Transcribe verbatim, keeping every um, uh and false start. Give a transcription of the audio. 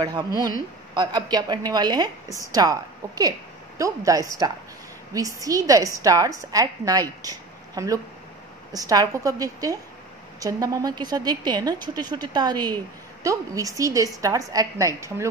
पढ़ा मून और अब क्या पढ़ने वाले हैं? स्टार। ओके, तो the star. We see the stars at night. हम लोग स्टार को कब देखते हैं? चंदा मामा के साथ देखते हैं ना, छोटे छोटे तारे। तो we see the stars at night. हम लोग।